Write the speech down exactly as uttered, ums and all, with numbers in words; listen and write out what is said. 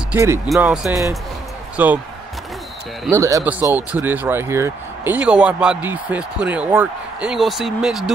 Get it. You know what I'm saying? So another episode to this right here. And you gonna watch my defense put in work, and you gonna see Mitch do.